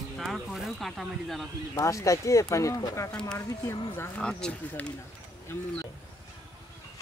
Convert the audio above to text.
তারপরেও কাটা মারি দাঁড়া। বাঁশ কাটিয়ে পানি করা। কাটা মারবি কি এমন জায়গা বলতে যাবি না এমন।